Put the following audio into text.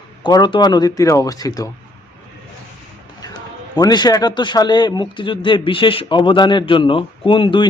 করতোয়া নদীর তীরে অবস্থিত। 1971 সালে মুক্তিযুদ্ধে বিশেষ অবদানের জন্য কোন দুই